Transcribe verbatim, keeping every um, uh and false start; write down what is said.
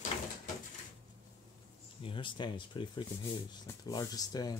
Yeah, her stand is pretty freaking huge. Like the largest stand.